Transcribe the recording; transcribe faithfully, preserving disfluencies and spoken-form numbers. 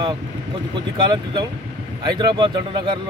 కొద్ది కొద్ది కాలం క్రితం హైదరాబాద్ జంట నగర్లో.